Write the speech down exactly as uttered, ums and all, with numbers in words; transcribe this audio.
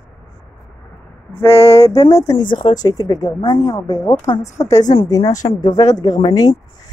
ובאמת אני זוכרת שהייתי בגרמניה או באירופה, אני לא זוכרת באיזה מדינה שם דוברת גרמנית.